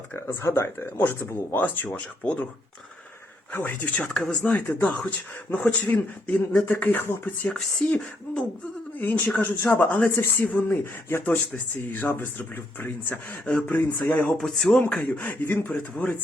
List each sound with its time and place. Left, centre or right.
0.1 s speech: left
3.6 s speech: centre
7.5 s speech: centre
9.0 s speech: left
14.3 s speech: centre